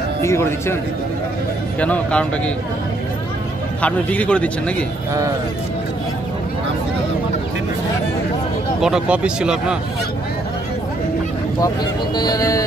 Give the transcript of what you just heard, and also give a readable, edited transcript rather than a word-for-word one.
বিক্রি করে দিচ্ছেন কেন? কারণটা কি? ফার্মে বিক্রি করে দিচ্ছেন নাকি? হ্যাঁ। কটা কপিস ছিল আপনার? কপিস বলতে গেলে।